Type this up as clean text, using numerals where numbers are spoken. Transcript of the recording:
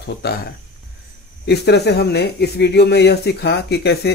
होता है। इस तरह से हमने इस वीडियो में यह सीखा कि कैसे।